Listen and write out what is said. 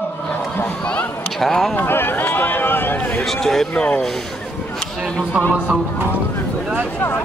Čau. Ještě jednou. Ještě jednou z tohohle soudku.